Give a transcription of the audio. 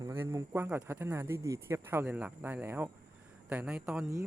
เลนส์มุมกว้างก็พัฒนาได้ดีเทียบเท่าเลนส์หลักได้แล้ว แต่ในตอนนี้